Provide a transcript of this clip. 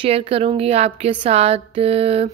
Share करूंगी आपके साथ।